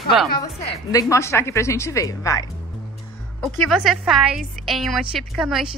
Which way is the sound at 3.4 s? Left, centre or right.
Centre.